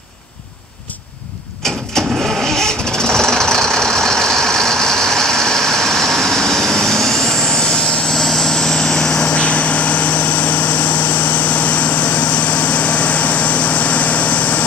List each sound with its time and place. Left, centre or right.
1.6 s vehicle: centre
2.2 s vehicle: centre
2.5 s vehicle: centre; by 14.6 s left